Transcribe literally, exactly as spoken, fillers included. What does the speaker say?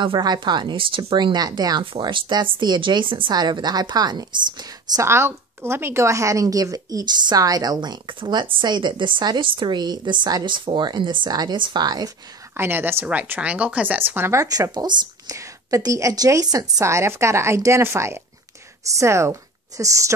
Over hypotenuse to bring that down for us. That's the adjacent side over the hypotenuse. So I'll let me go ahead and give each side a length. Let's say that this side is three, this side is four, and this side is five. I know that's a right triangle because that's one of our triples. But the adjacent side, I've got to identify it. So to start